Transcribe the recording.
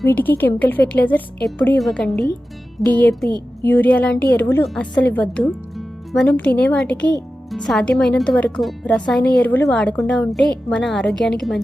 వీటికి chemical fertilisers ఎప్పుడూ ఇవ్వకండి. డిఏపి, యూరియా లాంటి ఎరువులు అస్సలు ఇవ్వద్దు. మనం తినే వాటికి సాధ్యమైనంత వరకు రసాయన ఎరువులు వాడకుండా ఉంటే మన ఆరోగ్యానికి మంచిది.